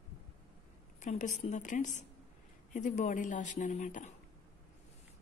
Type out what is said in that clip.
కనిపిస్తుందా ఫ్రెండ్స్? ఇది body lotion అనమాట.